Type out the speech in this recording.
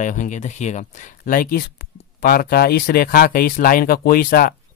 रहे होंगे। देखिएगा लाइक इस पार का, इस रेखा का, इस लाइन का कोई सा।